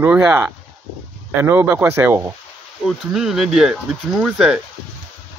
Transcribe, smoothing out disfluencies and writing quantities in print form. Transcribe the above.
No wohwɛ a, ɛno wobɛkɔ sɛɛ wɔ hɔ. Otumi ne deɛ, metumi hu sɛ.